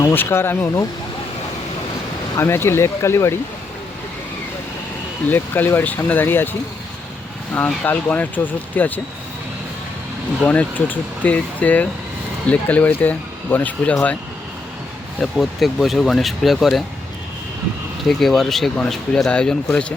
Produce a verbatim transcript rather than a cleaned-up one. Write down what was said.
নমস্কার, আমি অনুপ। আমি আছি লেক কালীবাড়ি, লেক কালীবাড়ির সামনে দাঁড়িয়ে আছি। কাল গণেশ চতুর্থী আছে। গণেশ চতুর্থীতে লেক কালীবাড়িতে গণেশ পূজা হয়। প্রত্যেক বছর গণেশ পূজা করে, ঠিক এবারও সেই গণেশ পূজার আয়োজন করেছে।